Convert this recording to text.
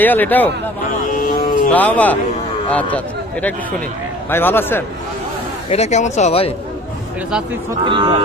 এটাও ব্রাহ্মা। আচ্ছা আচ্ছা, এটা একটু শুনি। ভাই ভালো আছেন? এটা কেমন চাও ভাই? এটা চাচ্ছি 36 ভাই।